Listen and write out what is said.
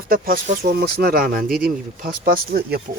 Paspas olmasına rağmen dediğim gibi paspaslı yapı.